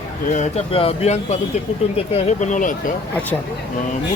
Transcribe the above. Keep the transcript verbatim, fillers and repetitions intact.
ह्याच्या ब- बियांपासून ते कुटून त्याचं हे बनवलं जातं. अच्छा. अं,